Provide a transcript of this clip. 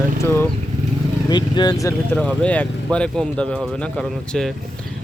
একটু মিড রেঞ্জের ভিতরে হবে, একবারে কম দামে হবে না, কারণ হচ্ছে।